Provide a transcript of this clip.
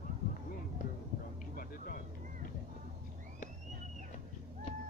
不用这，你把这罩住。